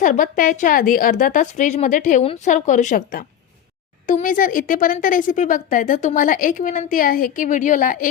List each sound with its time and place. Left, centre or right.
0.0 s speech: left